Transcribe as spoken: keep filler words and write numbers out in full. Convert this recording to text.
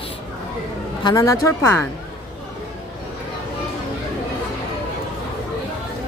바나나 철판.